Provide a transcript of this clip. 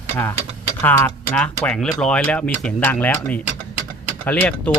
ขาดนะแกว่งเรียบร้อยแล้วมีเสียงดังแล้วนี่ เขาเรียกตัว